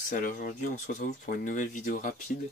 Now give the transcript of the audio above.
Alors aujourd'hui on se retrouve pour une nouvelle vidéo rapide.